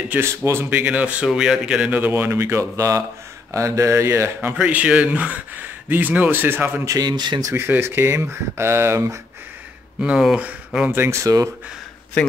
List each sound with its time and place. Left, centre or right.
0.2 s speech: right
0.8 s speech: centre
1.9 s speech: right
4.6 s speech: centre
7.0 s speech: right
7.5 s speech: right
10.0 s speech: centre
10.9 s speech: right
11.2 s speech: right